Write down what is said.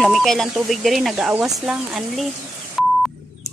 Lami kay lang tubig diri, nagaawas lang anli.